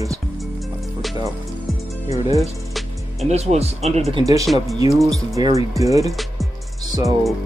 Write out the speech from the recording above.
I freaked out. Here it is. And this was under the condition of used, very good. So.